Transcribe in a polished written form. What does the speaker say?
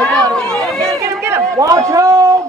Get him, get him. Watch home.